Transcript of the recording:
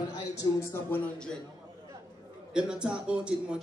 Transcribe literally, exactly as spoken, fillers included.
iTunes Top one hundred. Them not talk about it much.